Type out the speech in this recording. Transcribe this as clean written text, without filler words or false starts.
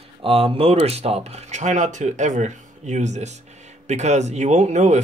Motor stop. Try not to ever use this because you won't know.